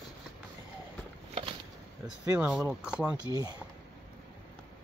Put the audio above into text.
It was feeling a little clunky.